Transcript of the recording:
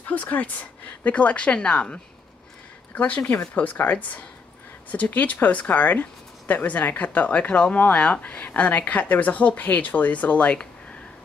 Postcards. The collection came with postcards. So I took each postcard that was in, I cut them all out, and then there was a whole page full of these little like